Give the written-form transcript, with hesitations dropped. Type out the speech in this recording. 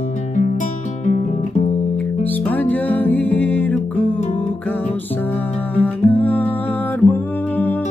Sepanjang hidupku kau sangat baik.